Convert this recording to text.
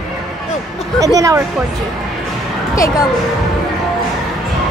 And then I'll record you. Okay, go.